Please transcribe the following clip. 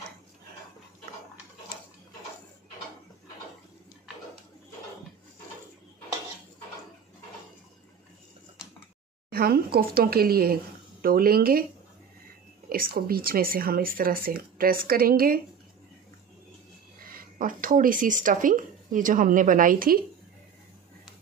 हम कोफ्तों के लिए डो लेंगे। इसको बीच में से हम इस तरह से प्रेस करेंगे और थोड़ी सी स्टफिंग ये जो हमने बनाई थी।